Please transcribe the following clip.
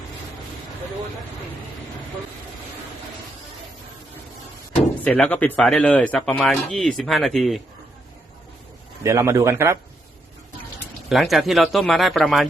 เสร็จแล้วก็ปิดฝาได้เลยสักประมาณ 25 นาที เดี๋ยวเรามาดูกันครับ หลังจากที่เราต้มมาได้ประมาณ